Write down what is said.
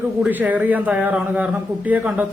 കൂടി ഷെയർ ചെയ്യാൻ തയ്യാറാണ്. കാരണം കുട്ടിയെ കണ്ടെത്തുക.